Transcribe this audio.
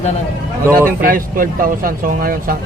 Ang dating price 12,000. So ngayon sa